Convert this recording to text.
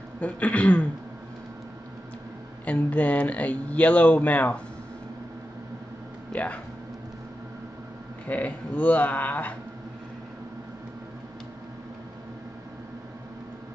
And then a yellow mouth. Yeah. Okay.